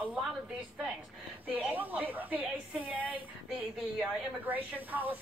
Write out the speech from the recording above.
A lot of these things. The ACA, the immigration policy.